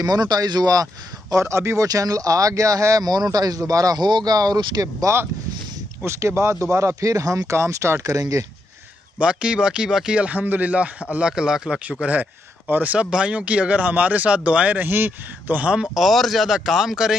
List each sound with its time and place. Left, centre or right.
0.0 s speech: right
1.3 s speech: right
1.8 s speech: right
6.0 s speech: right
7.5 s speech: right
9.2 s speech: centre
12.0 s speech: right
13.0 s speech: centre
14.8 s a man's voice: right
15.7 s speech: centre